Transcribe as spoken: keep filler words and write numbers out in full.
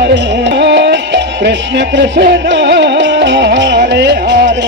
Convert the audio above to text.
Hare Krishna Krishna Hare Hare.